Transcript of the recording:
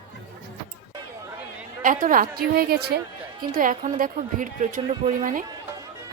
এত রাত্রি হয়ে গেছে, কিন্তু এখনও দেখো ভিড় প্রচণ্ড পরিমাণে।